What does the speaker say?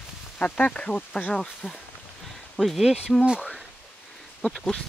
А так вот, пожалуйста, вот здесь мох, под кустами.